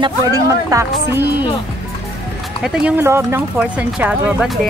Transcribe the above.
Na pwedeng mag-taxi. Ito yung loob ng Fort Santiago. But then,